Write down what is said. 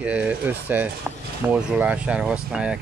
Összemorzsolására használják.